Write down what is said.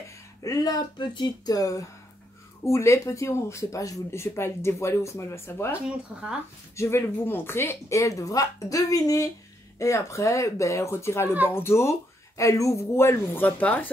La petite ou les petits, on ne sait pas, je vais pas le dévoiler, Ousma va savoir. Tu montreras. Je vais vous montrer et elle devra deviner. Et après, ben, elle retirera le bandeau. Elle ouvre ou elle l'ouvre pas.